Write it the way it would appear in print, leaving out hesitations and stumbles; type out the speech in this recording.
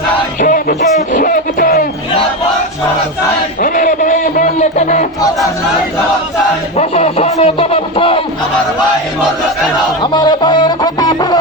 আমার ভাই বললে কেন? প্রশাসনের জবাব চাই। আমার ভাইয়ের ক্ষতিপূরণ।